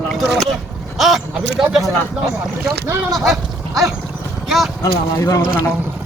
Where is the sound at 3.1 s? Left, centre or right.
Centre.